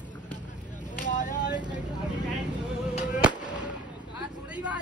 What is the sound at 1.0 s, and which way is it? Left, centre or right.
Vehicle, left.